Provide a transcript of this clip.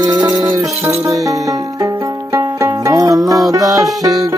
সুরে মনদাসী।